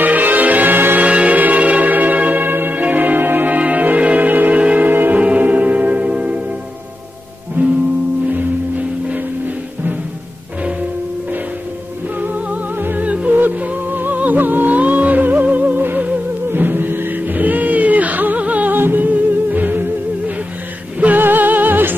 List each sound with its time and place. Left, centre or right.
0.0 s music: right
1.0 s music: right
7.6 s music: right
12.7 s music: right
13.0 s music: right